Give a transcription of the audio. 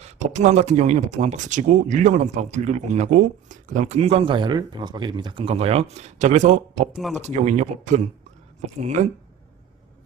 법흥왕 같은 경우에는 법흥왕 박수치고 율령을 반포하고 불교를 공인하고 그 다음 금관가야를 병합하게 됩니다. 금관가야. 자, 그래서 법흥왕 같은 경우에는요, 법흥은